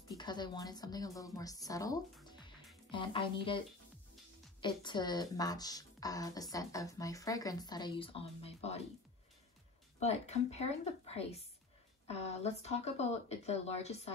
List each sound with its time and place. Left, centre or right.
0.2 s speech: centre
9.9 s speech: centre